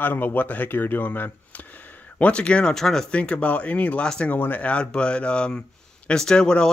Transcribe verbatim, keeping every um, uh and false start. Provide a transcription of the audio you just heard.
I don't know what the heck you were doing, man. Once again, I'm trying to think about any last thing I want to add, but um, instead what I